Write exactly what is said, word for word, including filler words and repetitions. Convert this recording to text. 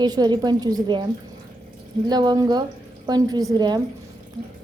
केशोरी पंचवीस ग्रॅम, लवंग पंचवीस ग्रॅम.